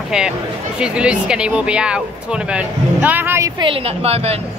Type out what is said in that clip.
If she loses Skinny, will be out tournament. Now, how are you feeling at the moment?